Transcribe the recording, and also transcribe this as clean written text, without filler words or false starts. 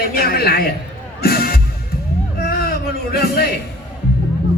เมียมันหลายอ่ะ เออมารู้เรื่องเลย